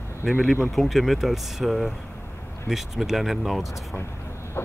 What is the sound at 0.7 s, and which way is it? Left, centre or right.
Speech, centre.